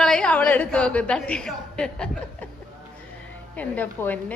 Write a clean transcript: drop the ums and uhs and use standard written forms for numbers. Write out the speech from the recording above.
അവളെടുത്ത് നോക്കും, തട്ടി. എന്റെ പൊന്നെ.